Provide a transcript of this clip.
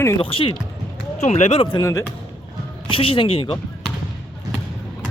근데 확실히 좀 level up 됐는데? 슛이 생기니까.